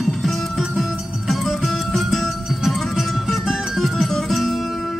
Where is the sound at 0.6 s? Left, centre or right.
Centre.